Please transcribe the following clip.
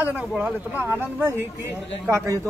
बढ़ल, इतना आनंद में ही कि का कहिए। तो।